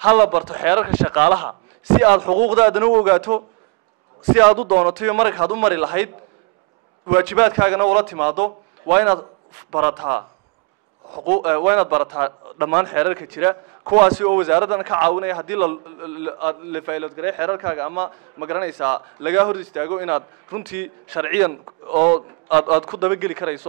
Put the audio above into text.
Ha la barto xeerarka shaqaalaha si aad xuquuqdaadana u ogaato, si aad u doonato iyo markaad u mari lahayd, waajibaadkaagana ula timaado. Waa inaad barataa dhammaan xeerarka jira, kuwaasi oo wasaaraddan ka caawinaya haddii la violate gareeyo xeerarkaaga ama ma garanaysaa lagaa hor istaago inaad runtii sharciyan oo aad ku dabageli karayso.